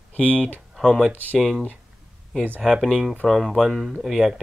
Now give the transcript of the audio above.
Heat, how much change is happening from one reactant.